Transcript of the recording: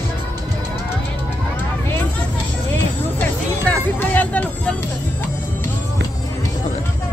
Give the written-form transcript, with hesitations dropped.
Lucecita, ¿sí traía el de Lupita Lucecita?